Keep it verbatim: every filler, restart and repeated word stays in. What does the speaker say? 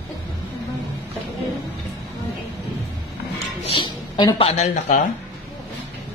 Ay, nagpa-anal na ka?